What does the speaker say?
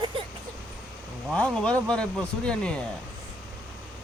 வாங்க வர பாரு இப்போ சூர்யா நீ.